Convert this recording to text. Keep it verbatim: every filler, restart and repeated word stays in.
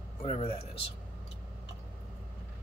Whatever that is.